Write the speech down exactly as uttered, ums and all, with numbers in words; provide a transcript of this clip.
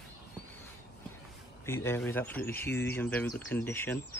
Boot area is absolutely huge and very good condition.